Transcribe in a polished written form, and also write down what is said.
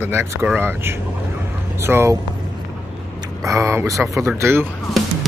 The next garage. So without further ado.